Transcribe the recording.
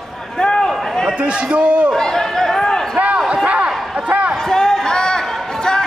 Now! Attention! Now! Attack! Attack! Attack! Attack!